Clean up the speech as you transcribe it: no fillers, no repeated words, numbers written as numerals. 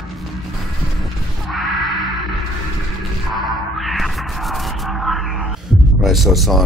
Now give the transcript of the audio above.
Right, so it's on.